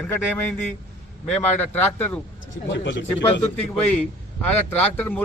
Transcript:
ఎందుకంటే ఏమైంది, మేము ఆడ ట్రాక్టర్ చిప్పలతుర్తికి పోయి ఆడ ట్రాక్టర్.